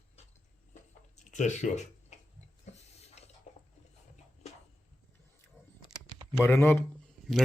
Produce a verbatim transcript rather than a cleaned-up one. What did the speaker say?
Це щось. Маринад.